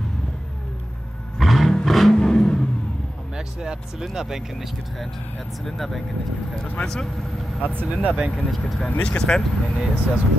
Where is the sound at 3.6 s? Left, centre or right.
Centre.